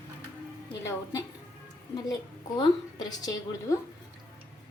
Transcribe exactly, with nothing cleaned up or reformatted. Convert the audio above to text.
ఇలా ఒకటి మళ్ళీ ఎక్కువ ప్రెస్ చేయకూడదు.